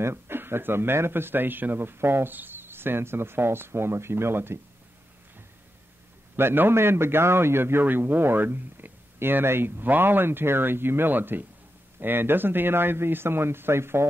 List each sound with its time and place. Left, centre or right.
0.0 s a man's voice: right
6.3 s a man's voice: right